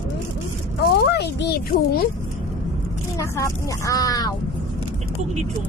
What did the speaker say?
โอ้ยดีบถุง นี่นะครับเนี่ยอ้าว เป็นกุ้งดิบถุง